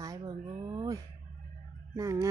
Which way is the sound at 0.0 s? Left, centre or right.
Centre.